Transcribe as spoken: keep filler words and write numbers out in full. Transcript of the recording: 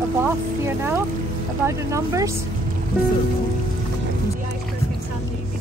Above here now about the numbers. The iceberg can suddenly be.